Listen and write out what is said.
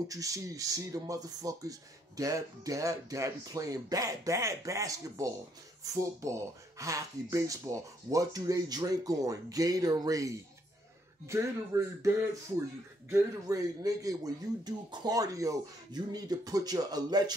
You see the motherfuckers that be playing bad basketball, football, hockey, baseball. What do they drink on? Gatorade. Gatorade bad for you. Gatorade, nigga, when you do cardio, you need to put your electrolytes.